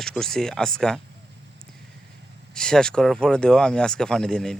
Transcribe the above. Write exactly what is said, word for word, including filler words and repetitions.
করছি আজকা। শেষ করার পরে দেওয়া আমি আজকে পানি দিই নাই।